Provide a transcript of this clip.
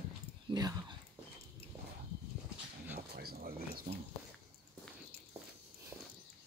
Ja. Kann ich abreißen, aber will das machen.